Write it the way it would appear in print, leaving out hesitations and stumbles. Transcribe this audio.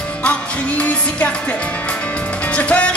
En crise cartel. Je ferai.